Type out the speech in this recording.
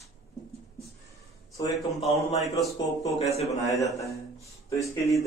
सो एक compound microscope को कैसे बनाया जाता है, तो इसके लिए।